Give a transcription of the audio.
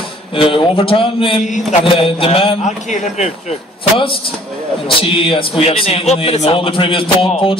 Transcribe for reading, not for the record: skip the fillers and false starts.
Overturn the man first. And she, as we have seen in all the previous.